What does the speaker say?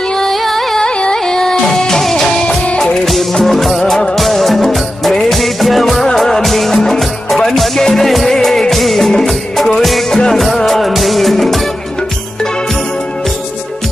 तेरी मोहब्बत मेरी जवानी बन के रहेगी कोई कहानी।